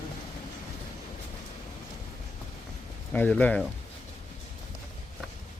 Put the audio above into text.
Ayo le.